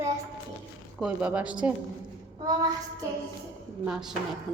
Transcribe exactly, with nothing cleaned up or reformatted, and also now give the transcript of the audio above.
কই বাবা আসছে? বাবা আসছে। না, আসে না এখন।